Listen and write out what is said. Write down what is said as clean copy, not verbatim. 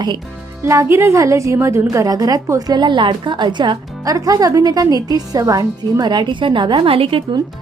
आहे. लागिरं झालं जी मधून घराघरात पोचलेला लाडका अजा अर्थात अभिनेता नितीश चव्हाण झी मराठीच्या नव्या मालिकेतून.